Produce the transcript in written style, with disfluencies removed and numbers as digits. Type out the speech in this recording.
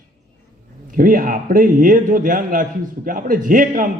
કે ભાઈ, આપણે એ જો ધ્યાન રાખીશું કે આપણે જે કામ